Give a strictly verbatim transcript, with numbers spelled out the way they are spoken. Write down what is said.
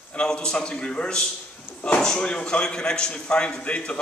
And I'll do something reverse. I'll show you how you can actually find the data.